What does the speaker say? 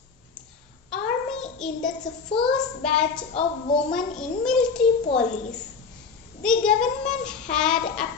Army inducts the first batch of women in military police. The government had